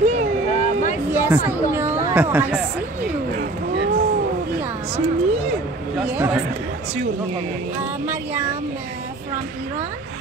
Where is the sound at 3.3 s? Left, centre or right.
Right.